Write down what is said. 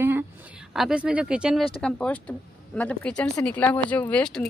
हैं। आप इसमें जो kitchen waste compost, मतलब किचन से निकला हुआ जो वेस्ट।